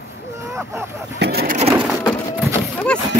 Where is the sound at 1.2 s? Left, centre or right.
Right.